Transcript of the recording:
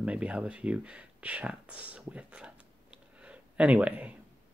Maybe have a few chats with. Anyway.